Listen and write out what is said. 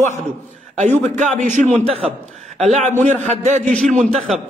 لوحده، أيوب الكعبي يشيل منتخب، اللاعب منير حداد يشيل منتخب.